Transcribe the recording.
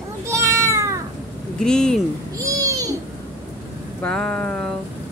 Green. Wow.